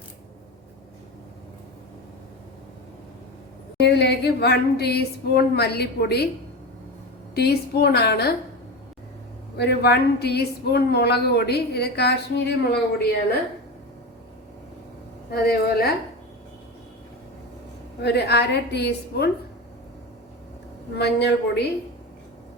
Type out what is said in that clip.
ഇതിലേക്ക് 1 ടീസ്പൂൺ മല്ലിപ്പൊടി, ടീസ്പൂണാണ്. ഒരു 1 ടീസ്പൂൺ മുളക് പൊടി, ഇത് കാശ്മീരി മുളക് പൊടിയാണ്. അതേപോലെ ഒരു അര ടീസ്പൂൺ മഞ്ഞൾപ്പൊടി.